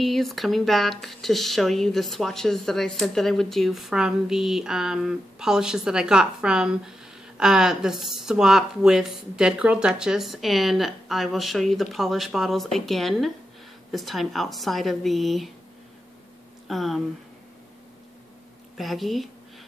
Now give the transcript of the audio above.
Coming back to show you the swatches that I said that I would do from the polishes that I got from the swap with Deadgirl Duchess, and I will show you the polish bottles again, this time outside of the baggie.